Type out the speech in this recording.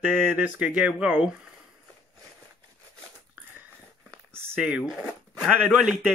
Det ska gå bra. Så. Här är då lite.